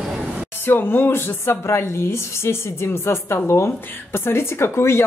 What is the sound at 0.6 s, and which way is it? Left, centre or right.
Speech, left.